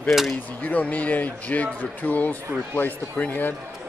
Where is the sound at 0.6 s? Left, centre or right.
Left.